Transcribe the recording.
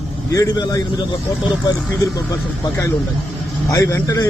7,800 కోట్ల రూపాయలు fee reimbursement బకాయిలు ఉన్నాయి. అవి వెంటనే.